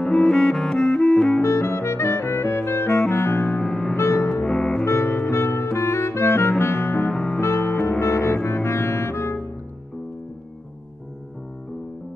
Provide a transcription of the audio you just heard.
(no speech)